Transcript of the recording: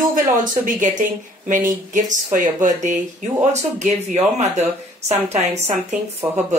You will also be getting many gifts for your birthday. You also give your mother sometimes something for her birthday.